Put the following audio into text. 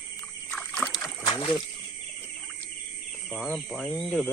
ഭയങ്കര സാധനം, ഭയങ്കര.